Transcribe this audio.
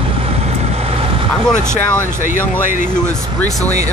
I'm going to challenge a young lady who was recently